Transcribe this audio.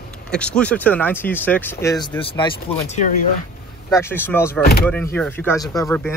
Exclusive to the 9C6 is this nice blue interior. It actually smells very good in here. If you guys have ever been